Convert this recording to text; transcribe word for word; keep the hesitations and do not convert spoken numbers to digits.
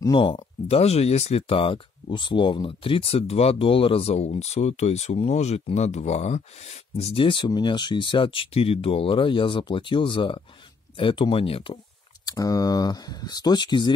Но даже если так, условно, тридцать два доллара за унцию, то есть умножить на два, здесь у меня шестьдесят четыре доллара я заплатил за эту монету. С точки зрения